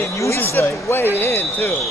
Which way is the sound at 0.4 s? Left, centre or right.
Left.